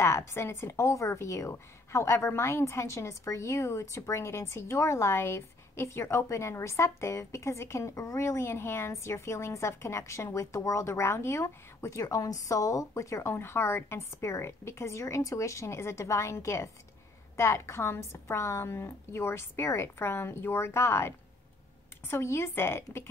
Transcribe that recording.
And it's an overview. However, my intention is for you to bring it into your life if you're open and receptive, because it can really enhance your feelings of connection with the world around you, with your own soul, with your own heart and spirit, because your intuition is a divine gift that comes from your spirit, from your God. So use it, because